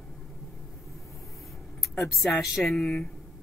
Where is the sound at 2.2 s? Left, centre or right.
Centre.